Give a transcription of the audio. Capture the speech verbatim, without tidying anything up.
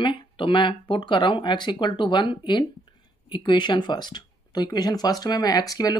में, तो मैं पुट कर रहा हूँ x equal to one in equation first. तो इक्वेशन फर्स्ट में मैं x की वैल्यू।